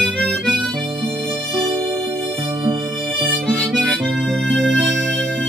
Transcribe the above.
(no speech)